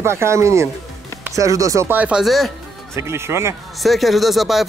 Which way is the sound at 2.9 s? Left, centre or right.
Right.